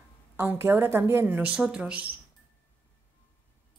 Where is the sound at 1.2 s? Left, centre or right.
Centre.